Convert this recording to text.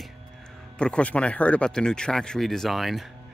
But of course, when I heard about the new tracks redesign,